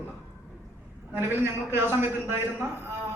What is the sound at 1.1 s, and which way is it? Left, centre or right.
Speech, right.